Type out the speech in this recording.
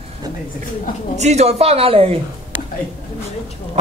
志在翻下嚟。